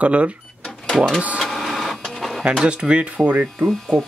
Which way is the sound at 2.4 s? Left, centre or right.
Centre.